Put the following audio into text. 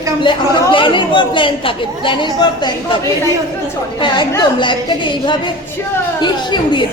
প্ল্যানের পর প্ল্যান থাকে, প্ল্যানের পর প্ল্যান থাকে। হ্যাঁ, একদম লাইফটাকে এইভাবে হেসে উড়িয়ে।